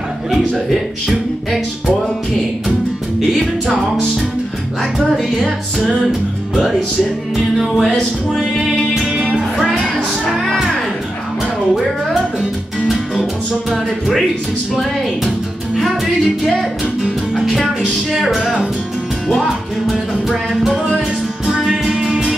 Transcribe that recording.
He's a hip-shooting ex-oil king. He even talks like Buddy Ebsen, but he's sitting in the West Wing. Frankenstein, I'm well aware of, but won't somebody please explain? How do you get a county sheriff walking with a frat boy's brain?